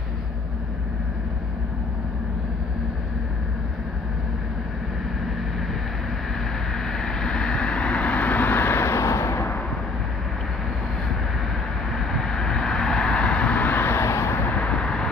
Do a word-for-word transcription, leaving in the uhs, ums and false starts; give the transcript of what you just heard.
(no speech)